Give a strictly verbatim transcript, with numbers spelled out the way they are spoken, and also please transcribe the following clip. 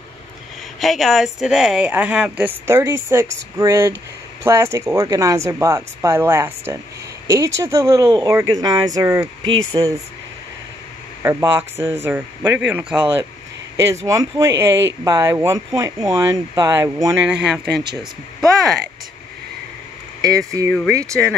Hey guys, today I have this thirty-six grid plastic organizer box by Lasdon. Each of the little organizer pieces or boxes or whatever you want to call it is one point eight by one point one by one and a half inches. But if you reach in